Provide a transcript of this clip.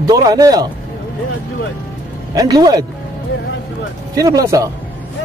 الدورة هنايا عند الواد. فين البلاصة؟